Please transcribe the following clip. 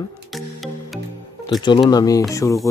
তো চলুন আমি শুরু করি।